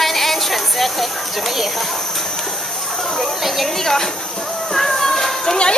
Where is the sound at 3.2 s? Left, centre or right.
Centre.